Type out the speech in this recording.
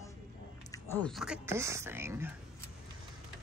Oh, look at this thing.